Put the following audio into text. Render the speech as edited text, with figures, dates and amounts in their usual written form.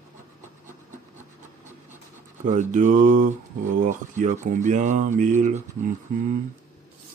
Cadeau, on va voir qui a combien, 1000.